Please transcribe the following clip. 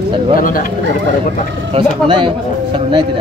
Kalau enggak repot-repot, Pak. Kalau Sarunai tidak.